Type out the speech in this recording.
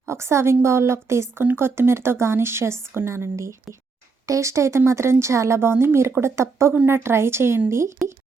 ఒక సర్వింగ్ బౌల్లోకి తీసుకుని కొత్తిమీరతో గార్నిష్ చేసుకున్నానండి. టేస్ట్ అయితే మాత్రం చాలా బాగుంది. మీరు కూడా తప్పకుండా ట్రై చేయండి.